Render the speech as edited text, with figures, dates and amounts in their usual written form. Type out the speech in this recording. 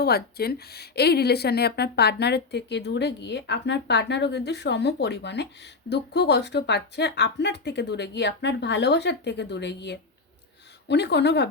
পাচ্ছেন এই রিলেশনে আপনার পার্টনারের থেকে দূরে গিয়ে, আপনার পার্টনারও কিন্তু সম পরিমাণে দুঃখ কষ্ট পাচ্ছে আপনার থেকে দূরে গিয়ে, আপনার ভালোবাসার থেকে দূরে গিয়ে। উনি কোনোভাবে।